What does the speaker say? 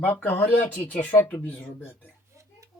Бабка горячиться, що тобі зробити?